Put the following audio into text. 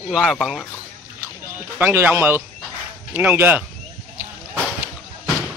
Wow, phần phần vô trong mừ ngon chưa?